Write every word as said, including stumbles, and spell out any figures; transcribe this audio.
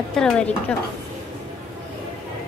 பத்தரை வரைக்கும்.